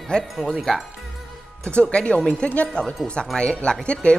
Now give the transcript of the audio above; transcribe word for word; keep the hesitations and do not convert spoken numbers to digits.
Hết, không có gì cả. Thực sự cái điều mình thích nhất ở cái củ sạc này ấy là cái thiết kế.